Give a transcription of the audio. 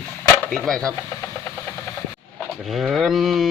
ปิดไว้ครับ เริ่ม